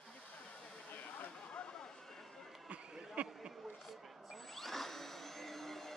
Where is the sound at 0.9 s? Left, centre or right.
Left.